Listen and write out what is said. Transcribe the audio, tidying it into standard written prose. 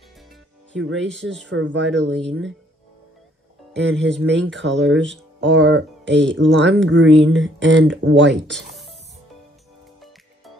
He races for Vitaline, and his main colors are a lime green and white.